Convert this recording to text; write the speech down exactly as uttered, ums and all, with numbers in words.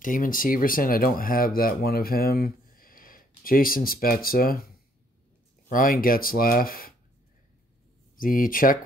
Damon Severson, I don't have that one of him. Jason Spezza. Ryan Getzlaf. The Czech